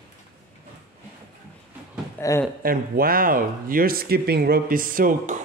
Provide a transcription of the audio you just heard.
And wow, your skipping rope is so